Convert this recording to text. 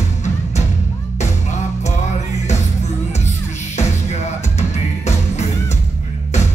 My body is bruised 'cause she's got me whipped.